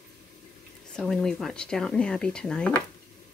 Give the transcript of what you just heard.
So when we watch Downton Abbey tonight,